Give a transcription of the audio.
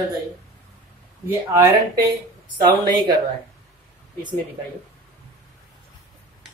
ये आयरन पे साउंड नहीं कर रहा है, इसमें दिखाइए।